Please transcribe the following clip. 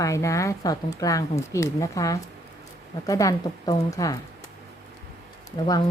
นะสอดตรงกลางของกลีบนะคะ แล้วก็ดันตรงๆค่ะ ระวัง